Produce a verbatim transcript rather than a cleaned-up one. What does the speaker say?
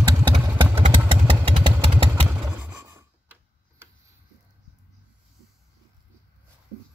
(no speech)